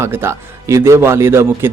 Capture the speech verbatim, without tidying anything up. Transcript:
ಸ್ವಾಗತ. ಈ ದೇವಾಲಯದ ಮುಖ್ಯ.